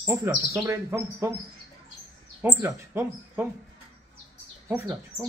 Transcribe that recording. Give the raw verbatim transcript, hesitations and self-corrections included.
Vamos, filhote, assombra ele. Vamos, vamos. Vamos, filhote, vamos, vamos. Vamos, filhote, vamos.